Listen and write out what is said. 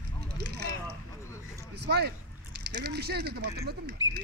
İsmail, demin bir şey dedim, hatırladın mı?